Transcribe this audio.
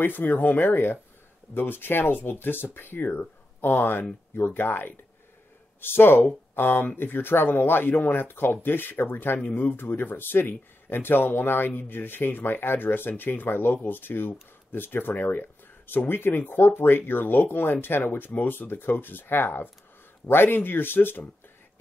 Away from your home area, those channels will disappear on your guide. So if you're traveling a lot, you don't want to have to call Dish every time you move to a different city and tell them, well, now I need you to change my address and change my locals to this different area. So we can incorporate your local antenna, which most of the coaches have, right into your system.